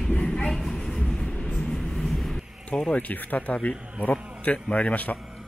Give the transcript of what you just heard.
塘路駅再び戻ってまいりました。